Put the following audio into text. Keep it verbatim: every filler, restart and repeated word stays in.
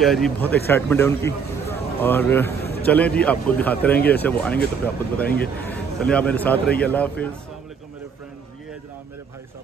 है जी, बहुत एक्साइटमेंट है उनकी। और चलें जी, आपको दिखाते रहेंगे, ऐसे वो आएंगे तो फिर आपको बताएंगे। चलिए आप मेरे साथ रहिए, अल्लाह हाफिज़। अस्सलाम वालेकुम मेरे फ्रेंड्स, ये है जनाब मेरे भाई साहब।